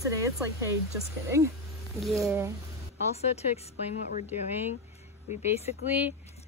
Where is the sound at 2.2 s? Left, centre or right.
Centre.